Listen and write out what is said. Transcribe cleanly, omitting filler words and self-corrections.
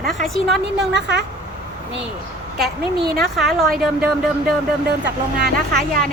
นะคะ ชี้น็อตนิดนึงนะคะ นี่แกะไม่มีนะคะ รอยเดิมเดิมเดิมเดิมเดิมเดิมจากโรงงานนะคะ ยา